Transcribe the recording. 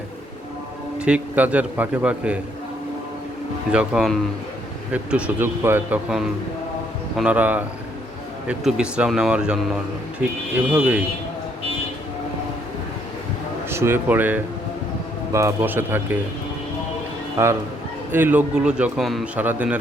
ঠিক কাজের ফাঁকে ফাঁকে যখন একটু সুযোগ পায় তখন ওনারা একটু বিশ্রাম নেওয়ার জন্য ঠিক এভাবেই শুয়ে পড়ে বা বসে থাকে। আর এই লোকগুলো যখন সারাদিনের।